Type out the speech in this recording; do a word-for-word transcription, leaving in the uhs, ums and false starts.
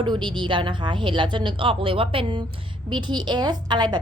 ดูดีๆแล้วนะคะ เห็นแล้วจะนึกออกเลยว่าเป็น บี ที เอส อะไรแบบ